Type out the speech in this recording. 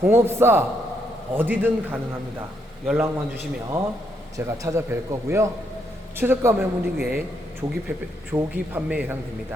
공업사 어디든 가능합니다. 연락만 주시면 제가 찾아뵐 거고요. 최저가 매물이기에 조기 판매 예상됩니다.